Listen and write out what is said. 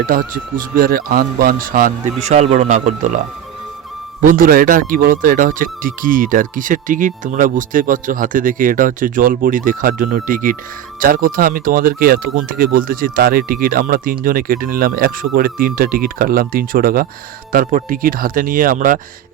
এটা হচ্ছে কুচবিহারের আন বান শান, বিশাল বড় নাগরদোলা। বন্ধুরা, এটা কি বলতো, এটা হচ্ছে টিকিট। আর কিসের টিকিট তোমরা বুঝতেই পারছো হাতে দেখে, এটা হচ্ছে জলপরি দেখার জন্য টিকিট। যার কথা আমি তোমাদেরকে এতক্ষণ থেকে বলতেছি তারই টিকিট। আমরা তিনজনে কেটে নিলাম 100 করে, তিনটা টিকিট কাটলাম 300 টাকা। তারপর টিকিট হাতে নিয়ে আমরা